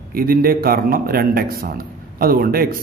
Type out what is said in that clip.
ഇതിന്റെ കർണം 2x ആണ്. അതുകൊണ്ട് x.